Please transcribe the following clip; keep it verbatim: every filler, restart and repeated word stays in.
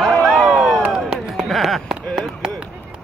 Hey, that's good.